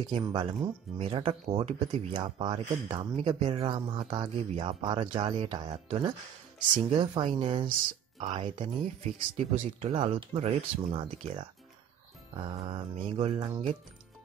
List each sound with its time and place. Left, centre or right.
0.0 s speech: centre
12.4 s speech: right